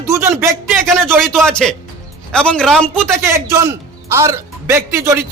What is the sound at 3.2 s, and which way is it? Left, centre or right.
A man's voice, centre.